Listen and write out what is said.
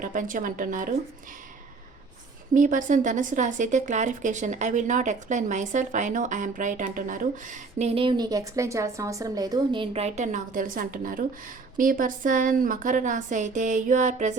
ప్రపంచం అంటున్నారు. మీ పర్సన్ ధనుసు రాశి అయితే clarification, "I will not explain myself. I know I'm right" అంటున్నారు. నేనేం నీకు ఎక్స్ప్లెయిన్ చేయాల్సిన అవసరం లేదు, నేను రైట్ అని నాకు తెలుసు అంటున్నారు. మీ పర్సన్ మకర రాశి అయితే you are present.